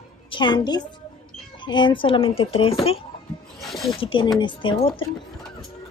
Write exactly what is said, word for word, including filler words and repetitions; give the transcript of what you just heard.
Candies en solamente trece. Y aquí tienen este otro.